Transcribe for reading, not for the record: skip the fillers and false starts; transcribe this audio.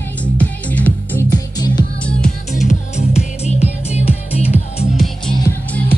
We take it all around the globe, baby, everywhere we go, make it happen.